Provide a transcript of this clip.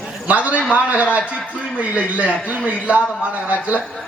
மதுரை மாநகராட்சி தூய்மையில இல்லையா? தூய்மை இல்லாத மாநகராட்சியில.